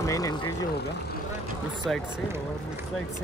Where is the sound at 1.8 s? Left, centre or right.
Centre.